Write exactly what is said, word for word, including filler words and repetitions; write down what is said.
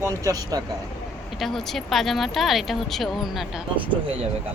পঞ্চাশ টাকা। এটা হচ্ছে পাজামাটা আর এটা হচ্ছে ওড়নাটা। নষ্ট হয়ে যাবে।